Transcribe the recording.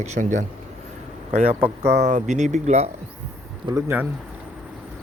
Dyan. Kaya pagka binibigla, tulad niyan.